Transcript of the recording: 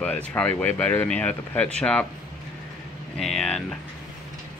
But it's probably way better than he had at the pet shop. And